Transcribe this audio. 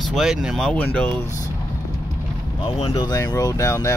Sweating and my windows ain't rolled down that.